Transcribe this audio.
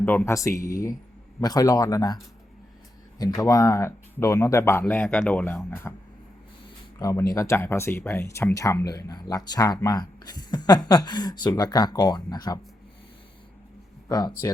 โดนภาษี ไม่ค่อยรอดแล้วนะ เห็นเขาว่าโดนตั้งแต่บาทแรกก็โดนแล้วนะครับ ก็วันนี้ก็จ่ายภาษีไปช่ำๆเลยนะ รักชาติมาก ศุลกากรนะครับ ก็เสีย